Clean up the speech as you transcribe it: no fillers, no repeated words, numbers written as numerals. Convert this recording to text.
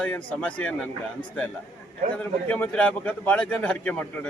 ಏನು ಸಮಸ್ಯೆ ಏನು ನನ್ಗೆ ಅನಿಸ್ತಾ ಇಲ್ಲ. ಯಾಕಂದ್ರೆ ಮುಖ್ಯಮಂತ್ರಿ ಆಗ್ಬೇಕಂತ ಬಹಳ ಜನ ಹರಕೆ ಮಾಡ್ಕೊಂಡು.